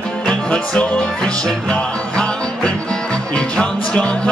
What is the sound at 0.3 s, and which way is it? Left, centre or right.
Music, centre.